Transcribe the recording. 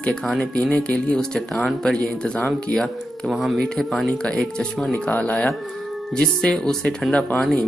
के खाने पीने के लिए उस चट्टान पर यह इंतज़ाम किया कि वहाँ मीठे पानी का एक चश्मा निकाल आया, जिससे उसे ठंडा पानी।